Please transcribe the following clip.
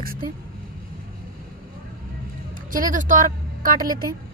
सकते हैं। चलिए दोस्तों और काट लेते हैं।